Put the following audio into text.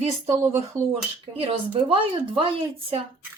2 столових ложки і розбиваю 2 яйця.